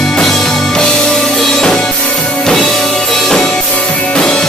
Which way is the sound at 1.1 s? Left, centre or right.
Centre.